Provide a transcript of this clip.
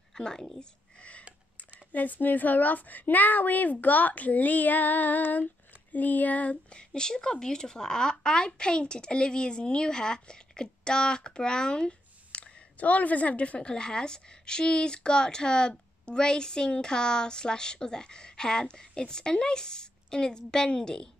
Hermione's. Let's move her off. Now we've got Leah. Leah. Now she's got beautiful hair. I painted Olivia's new hair like a dark brown. So all of us have different colour hairs. She's got her racing car slash other hair. It's a nice, and it's bendy.